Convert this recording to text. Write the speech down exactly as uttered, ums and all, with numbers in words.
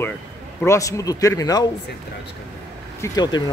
Próximo do terminal Central de Caminhão. O que que é o terminal?